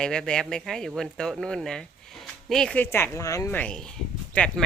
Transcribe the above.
แวบๆไหมคะ อยู่บนโต๊ะนู่นนะ นี่คือจัดร้านใหม่ จัดใหม่